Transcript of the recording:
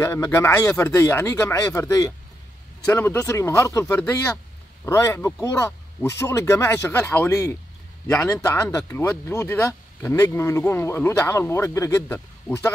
جماعية فردية. يعني إيه جماعية فردية؟ سالم الدوسري مهارته الفردية رايح بالكورة والشغل الجماعي شغال حواليه. يعني انت عندك الواد لودي ده كان نجم من نجوم، لودي عمل مباراة كبيرة جدا واشتغل.